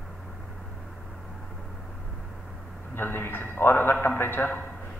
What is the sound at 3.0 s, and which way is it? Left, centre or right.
A man's voice, left.